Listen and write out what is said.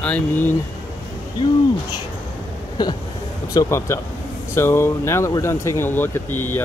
I mean, huge. I'm so pumped up. So now that we're done taking a look at the